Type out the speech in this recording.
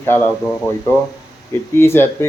ખ્યાલ આવતો હોય તો કે 30 એપ્રિલ.